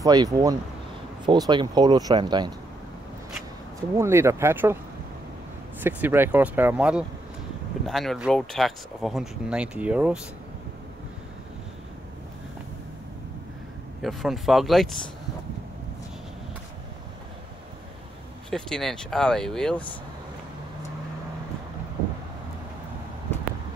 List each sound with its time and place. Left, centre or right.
0.0 s speech: centre
3.9 s speech: centre
5.9 s speech: centre
14.0 s speech: centre
18.5 s speech: centre